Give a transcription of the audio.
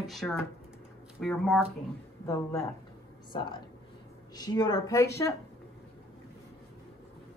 Make sure we are marking the left side. Shield our patient.